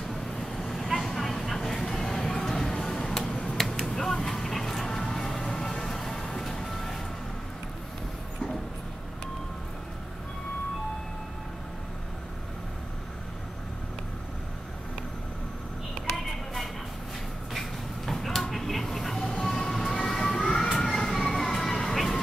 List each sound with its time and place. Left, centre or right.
0.1 s vehicle: centre
3.4 s finger snapping: centre
5.1 s music: centre
6.6 s vehicle: centre
17.5 s a sound: centre
20.8 s vehicle: centre